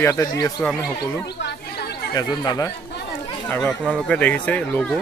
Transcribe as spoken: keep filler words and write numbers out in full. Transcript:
ইয়াতে দি আছোঁ আমি সকলো, এজন দাদা আৰু আপোনালোকে দেখিছে লগ'।